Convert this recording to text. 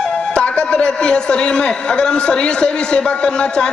ताकत रहती है शरीर में। अगर हम शरीर से भी सेवा करना चाहें।